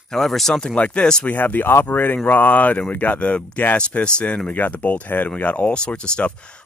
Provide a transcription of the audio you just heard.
However, something like this, we have the operating rod, and we got the gas piston, and we got the bolt head, and we got all sorts of stuff.